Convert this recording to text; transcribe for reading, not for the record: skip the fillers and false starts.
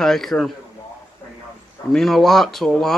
Taker. You mean a lot to a lot.